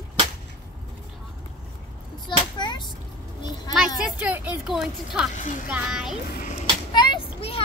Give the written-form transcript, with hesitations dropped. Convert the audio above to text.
So first, we have... My sister is going to talk to you guys. First, we